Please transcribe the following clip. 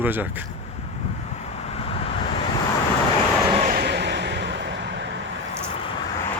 Duracak.